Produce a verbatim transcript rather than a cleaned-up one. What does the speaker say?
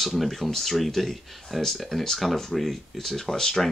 Suddenly becomes three D, and it's and it's kind of really it's, it's quite a strange.